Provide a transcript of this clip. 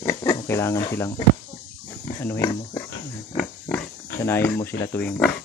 So, kailangan silang anuhin mo. Sanayin mo sila tuwing.